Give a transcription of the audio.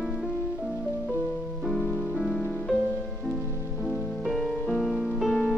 (no speech)